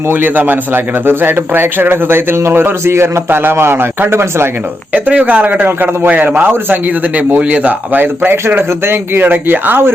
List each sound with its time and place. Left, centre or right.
0.1 s a man's voice: right
4.9 s a man's voice: right